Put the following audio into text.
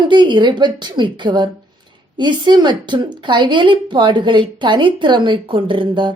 இறைபற்று மிக்கவர். இசை மற்றும் கைவேலைப்பாடுகளில் தனித்திறமை கொண்டிருந்தார்.